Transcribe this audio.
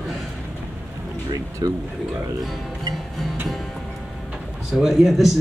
Drink two while we're at it. So yeah, this is.